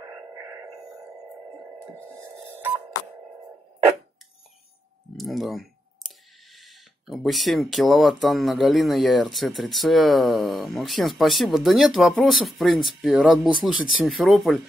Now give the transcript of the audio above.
Ну да. Б7 киловатт Анна Галина, я РЦ3С. Максим, спасибо. Да нет вопросов, в принципе. Рад был слышать Симферополь.